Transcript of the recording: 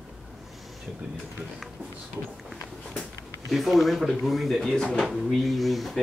Check the ear first. Scope. Before we went for the grooming, the ears were like really, really